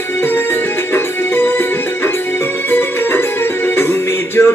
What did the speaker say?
তুমি।